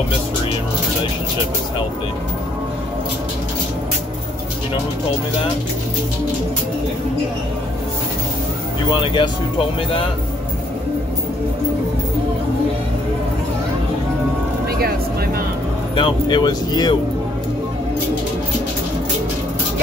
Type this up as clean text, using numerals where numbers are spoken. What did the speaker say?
Mystery in a relationship is healthy. Do you know who told me that? Do you want to guess who told me that? Let me guess, my mom. No, it was you.